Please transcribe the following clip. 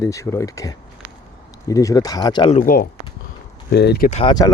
이런 식으로 다 자르고, 예, 이렇게 다 잘라.